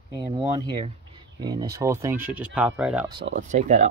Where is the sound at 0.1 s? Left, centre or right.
Centre.